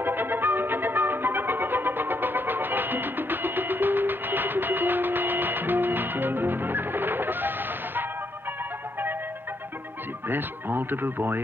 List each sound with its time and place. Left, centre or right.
0.0 s music: right
10.2 s speech: right